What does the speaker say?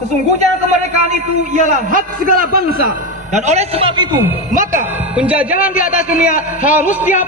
Sesungguhnya kemerdekaan itu ialah hak segala bangsa. Dan oleh sebab itu, maka penjajahan di atas dunia harus dihapus.